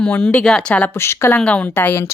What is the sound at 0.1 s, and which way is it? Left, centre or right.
Speech, left.